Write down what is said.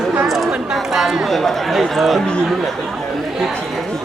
เหมือนป้าป้า ไม่มีนู่นแหละ